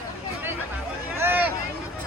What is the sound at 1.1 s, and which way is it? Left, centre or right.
Vehicle, centre.